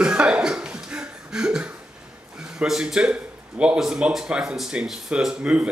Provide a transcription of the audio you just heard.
Question 2. What was the Monty Python's team's first movie?